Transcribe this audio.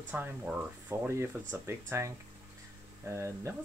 Time, or 40 if it's a big tank. Never.